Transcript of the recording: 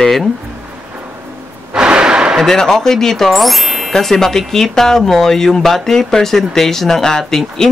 And then, ang okay dito, kasi makikita mo yung battery percentage ng ating